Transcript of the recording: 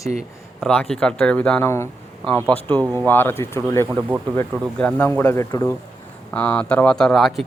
రాఖీ కట్టే విధానం ఫస్ట్ హారతి ఇచ్చుడు, లేకుంటే బొట్టు పెట్టుడు, గంధం కూడా పెట్టుడు, తర్వాత రాఖీ.